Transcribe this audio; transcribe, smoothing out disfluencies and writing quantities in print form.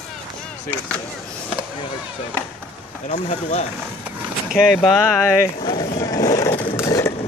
Seriously. You're gonna hurt yourself. And I'm gonna have to laugh. Okay, bye.